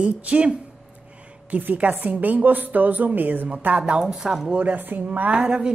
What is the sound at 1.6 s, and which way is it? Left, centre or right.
A woman's voice, right.